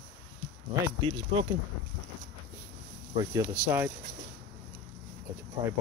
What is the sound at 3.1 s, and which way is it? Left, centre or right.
Speech, centre.